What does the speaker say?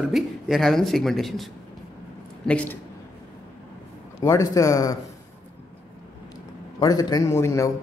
Will be they are having the segmentations. Next, what is the trend moving now?